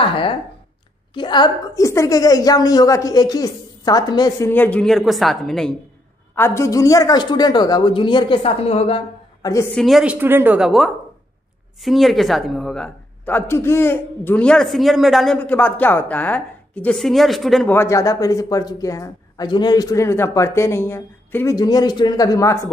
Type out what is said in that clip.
है कि अब इस तरीके का एग्जाम नहीं होगा कि एक ही साथ में सीनियर जूनियर को साथ में, नहीं। अब जो जूनियर का स्टूडेंट होगा वो जूनियर के साथ में होगा और जो सीनियर स्टूडेंट होगा वो सीनियर के साथ में होगा। तो अब चूँकि जूनियर सीनियर में डालने के बाद क्या होता है कि जो सीनियर स्टूडेंट बहुत ज़्यादा पहले से पढ़ चुके हैं और जूनियर स्टूडेंट उतना पढ़ते नहीं हैं, फिर भी जूनियर स्टूडेंट का भी मार्क्स।